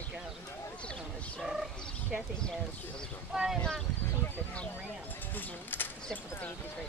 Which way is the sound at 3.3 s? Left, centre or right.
Centre.